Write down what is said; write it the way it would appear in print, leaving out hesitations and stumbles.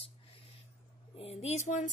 And these ones.